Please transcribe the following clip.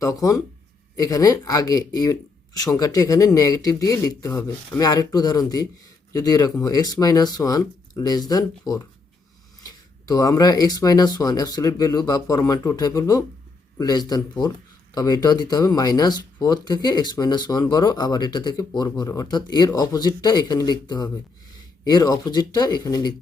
তখন এখানে আগে এই সংখ্যাটি এখানে নেগেটিভ দিয়ে লিখতে হবে। আমি আরেকটু উদাহরণ দিই। যদি এরকম হয়, x minus one less than 4, তো আমরা x minus one absolute value বা পরমানটা উঠাই ফেলবো, লেস দ্যান 4। তবে এটাও দিতে হবে -4 থেকে x minus one বড়, আবার এটা থেকে 4 বড়, অর্থাৎ এর অপোজিটটা এখানে লিখতে হবে, এর অপোজিটটা এখানে লিখতে।